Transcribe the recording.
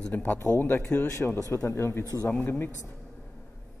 Also dem Patron der Kirche, und das wird dann irgendwie zusammengemixt.